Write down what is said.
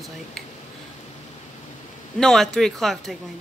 Like, no, at 3 o'clock technically.